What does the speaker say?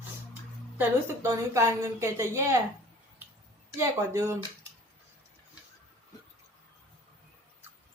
แต่รู้สึกตอนนี้การเงินแกจะแย่ แย่กว่าเดิม